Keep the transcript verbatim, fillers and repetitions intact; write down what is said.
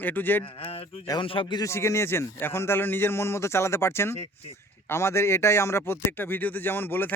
A to Z. হ্যাঁ, A to Z। এখন সব কিছু শিখে নিয়েছেন, এখন তাহলে নিজের মন মতো চালাতে পারছেন। ঠিক ঠিক ঠিক। আমাদের এটাই আমরা প্রত্যেকটা ভিডিওতে যেমন বলে থাকি।